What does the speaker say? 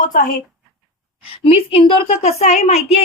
आहे. मिस इंदोरचं कसं आहे माहिती आहे?